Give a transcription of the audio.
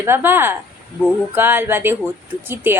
বাবা, বহুকাল বাদে হর্তুকিতে।